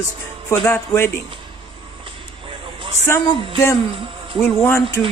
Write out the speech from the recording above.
For that wedding. Some of them will want to.